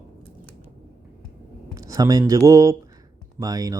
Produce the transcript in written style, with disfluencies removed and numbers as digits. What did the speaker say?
3n제곱 마이너스.